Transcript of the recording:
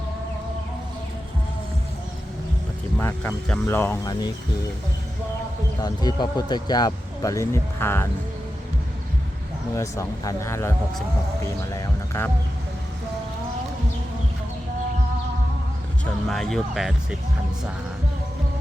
ประติมากรรมจำลองอันนี้คือ ตอนที่พระพุทธเจ้าปรินิพพาน เมื่อ 2,566 ปีมาแล้วนะครับ ชนมายุ 80 พรรษา